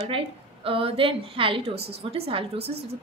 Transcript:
Alright, then halitosis. What is halitosis? It's a